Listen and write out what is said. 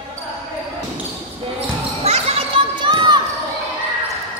Pasa kay Chong Chong!